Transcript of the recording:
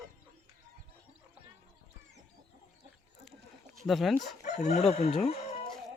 ఇదో ఫ్రెండ్స్, ఇది మూడో పుంజు.